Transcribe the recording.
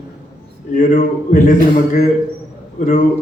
ഈ ഒരു വലിയ സിനിമക്ക് ഒരു